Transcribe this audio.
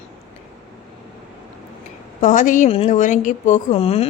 பாதியும் உறங்கிப் போகும்.